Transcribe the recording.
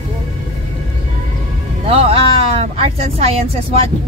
No, Arts and Sciences. What?